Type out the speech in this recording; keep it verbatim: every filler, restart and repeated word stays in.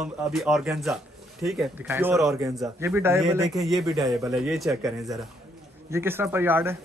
अभी ऑर्गेन्जा, ठीक है, प्योर ऑर्गेन्जा, ये भी डायबल। ये देखें, ये भी डायबल है, ये चेक करें जरा। ये किस तरह पर यार्ड है?